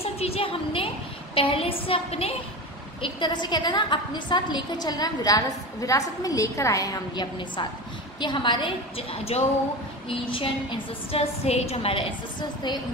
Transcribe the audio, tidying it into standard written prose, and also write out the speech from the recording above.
सब चीज़ें हमने पहले से अपने एक तरह से कहते हैं ना, अपने साथ लेकर चल रहे हैं, विरासत में लेकर आए हैं हम ये अपने साथ कि हमारे जो एंशिएंट एंसेस्टर्स थे, जो हमारे एंसेस्टर्स थे।